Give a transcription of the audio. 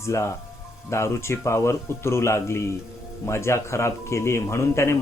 दारूची पावर उतरू लागली. मजा खराब केली म्हणून त्याने.